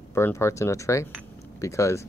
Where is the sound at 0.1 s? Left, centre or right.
Centre.